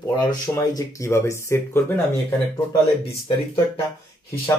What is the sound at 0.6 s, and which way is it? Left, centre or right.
Speech, left.